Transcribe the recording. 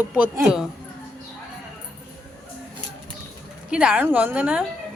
পোস্ত। কি দারুণ গন্ধ না?